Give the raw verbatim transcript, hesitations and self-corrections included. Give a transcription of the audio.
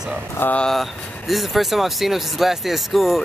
Uh, this is the first time I've seen him since the last day of school.